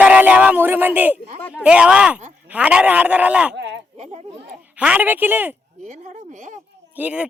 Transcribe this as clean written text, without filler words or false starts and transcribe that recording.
ಯಾವ ಮೂರು ಮಂದಿ. ಏ ಅವ ಹಾಡಾರ ಹಾಡ್ದಾರಲ್ಲ, ಹಾಡ್ಬೇಕಿಲ್ಲ. ಇದು.